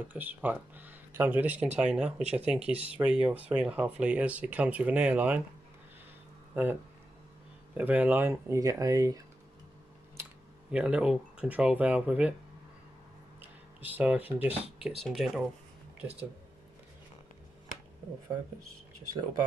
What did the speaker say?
Focus. Right. Comes with this container, which I think is 3 or 3.5 litres. It comes with an airline, bit of airline. You get a little control valve with it, just so I can just get some gentle, just a little focus, just a little.